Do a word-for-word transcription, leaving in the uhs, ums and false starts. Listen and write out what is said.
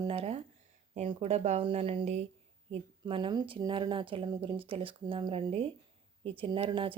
బాగున్నారా? నేను కూడా బాగున్నానండి. మనం చిన్న అరుణాచలం గురించి తెలుసుకుందాం రండి. ఈ చిన్న అరుణాచలం.